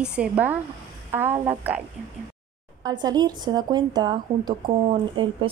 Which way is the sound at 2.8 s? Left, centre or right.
Centre.